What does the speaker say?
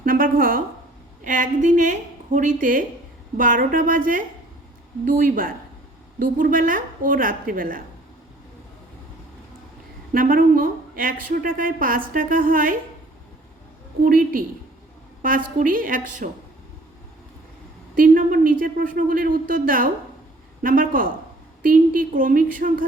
Number ঘ, একদিনে ঘড়িতে 12টা বাজে দুইবার, দুপুরবেলা ও রাত্রিবেলা। নাম্বার ঙ, 100 টাকায় 5 টাকা হয় 20টি, 5 20 100। 3 নম্বর, নিচের প্রশ্নগুলির উত্তর দাও। নাম্বার ক, তিনটি ক্রমিক সংখ্যা।